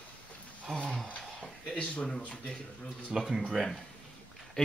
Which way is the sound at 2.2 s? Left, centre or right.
Left.